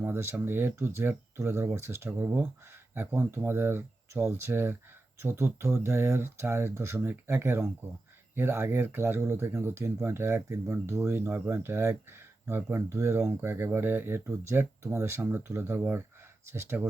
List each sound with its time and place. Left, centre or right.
0.0 s speech: right
11.2 s speech: right